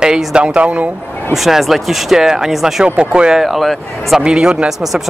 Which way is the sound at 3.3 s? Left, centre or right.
Centre.